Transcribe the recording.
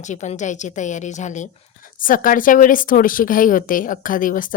पण जायची तयारी झाली. सकाळच्या वेळेस थोडीशी घाई होते, अख्खा दिवस.